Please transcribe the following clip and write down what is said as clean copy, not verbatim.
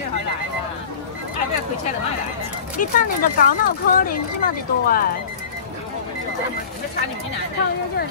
来啦，啊，不要开车就莫来啦。你等下就到，哪有可能？你这马伫佗位？要插你进来。靠，这。